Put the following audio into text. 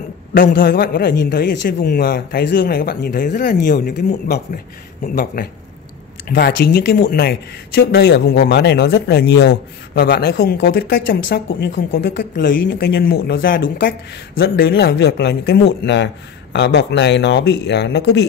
Đồng thời các bạn có thể nhìn thấy ở trên vùng thái dương này, các bạn nhìn thấy rất là nhiều những cái mụn bọc này, mụn bọc này. Và chính những cái mụn này trước đây ở vùng gò má này nó rất là nhiều, và bạn ấy không có biết cách chăm sóc cũng như không có biết cách lấy những cái nhân mụn nó ra đúng cách, dẫn đến là việc là những cái mụn là bọc này nó cứ bị.